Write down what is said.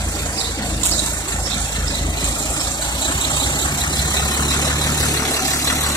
(no speech)